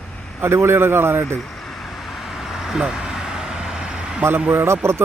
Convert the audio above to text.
അടിപൊളിയാണ് കാണാനായിട്ട്. ഉണ്ടോ? മലമ്പുഴയുടെ അപ്പുറത്ത്.